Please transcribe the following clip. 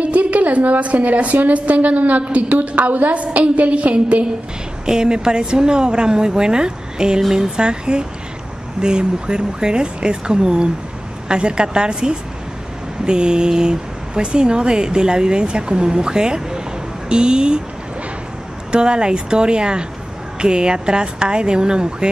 Permitir que las nuevas generaciones tengan una actitud audaz e inteligente. Me pareció una obra muy buena. El mensaje de Mujer Mujeres es como hacer catarsis de, pues sí, ¿no? De la vivencia como mujer y toda la historia que atrás hay de una mujer.